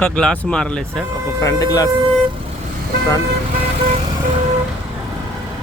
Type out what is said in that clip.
ఒక గ్లాస్ మారలేదు సార్, ఒక front glass front.